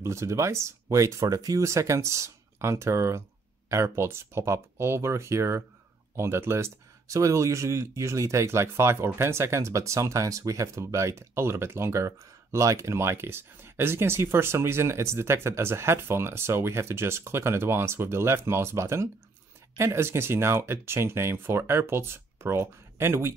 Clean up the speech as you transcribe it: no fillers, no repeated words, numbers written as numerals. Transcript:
Bluetooth device. Wait for the few seconds until AirPods pop up over here on that list. So it will usually take like 5 or 10 seconds, but sometimes we have to wait a little bit longer, like in my case. As you can see, for some reason, it's detected as a headphone, so we have to just click on it once with the left mouse button. And as you can see now, it changed name for AirPods Pro, and we